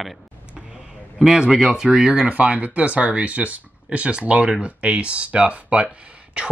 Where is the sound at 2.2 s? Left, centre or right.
Right.